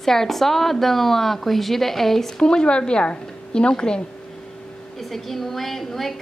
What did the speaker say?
Certo, só dando uma corrigida, é espuma de barbear e não creme. Esse aqui não é.